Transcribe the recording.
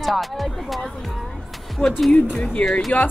Talk. I like the balls in there. What do you do here? You